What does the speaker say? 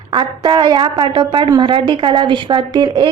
आत्ता यापाठोपाठ मराठी कला विश्वातील एक.